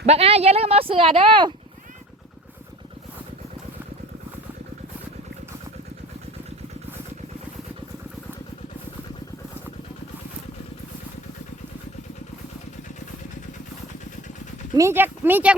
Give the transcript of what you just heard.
บักอ้ายอย่าลืมเอาเสื้อเด้อ มีจัก